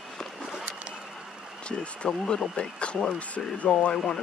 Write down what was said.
Just a little bit closer is all I want to